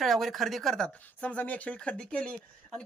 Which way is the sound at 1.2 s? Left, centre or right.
Left.